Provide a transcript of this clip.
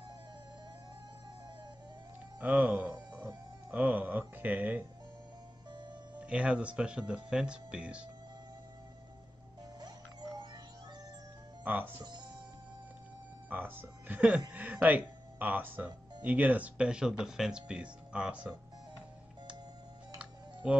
Oh, okay. It has a special defense boost. Awesome. Awesome. Like, awesome. You get a special defense boost. Awesome. Well,